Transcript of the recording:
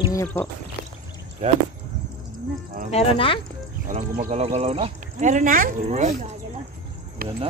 Niyo po. Yan. Meron na? Parang gumagalaw-galaw na. Meron na? Alright. Yan na.